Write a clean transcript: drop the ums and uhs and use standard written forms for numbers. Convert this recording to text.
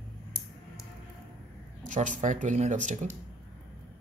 Shots fired to eliminate obstacle.